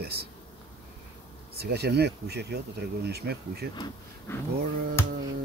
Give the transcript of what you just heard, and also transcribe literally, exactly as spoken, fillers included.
Se ka qenë më e kuqe kjo, të tregoj është më e kuqe, por.